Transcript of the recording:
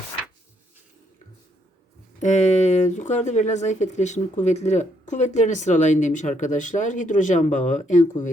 Yukarıda verilen zayıf etkileşimin kuvvetlerini sıralayın demiş arkadaşlar. Hidrojen bağı en kuvvetli.